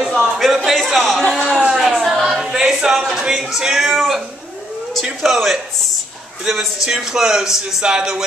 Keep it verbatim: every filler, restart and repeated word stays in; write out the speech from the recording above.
We have a face-off. Face-off between two, two poets. Because it was too close to decide the winner.